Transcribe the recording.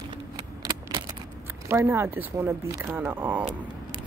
Right now, I just want to be kind of,